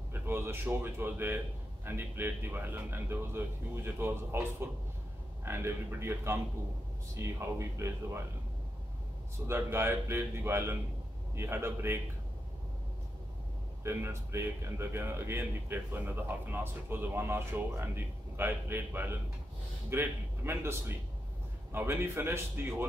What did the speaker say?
It was a show which was there, and he played the violin, and there was a huge, it was houseful, and everybody had come to see how he plays the violin. So that guy played the violin. He had a break, 10 minutes break, and again he played for another half an hour. So it was a 1 hour show, and the guy played violin greatly, tremendously. Now when he finished the whole